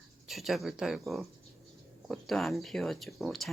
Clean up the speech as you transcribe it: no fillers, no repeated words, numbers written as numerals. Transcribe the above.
주접을 떨고 꽃도 안 피워주고.